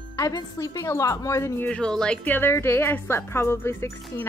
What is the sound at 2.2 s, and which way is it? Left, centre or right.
Speech, left.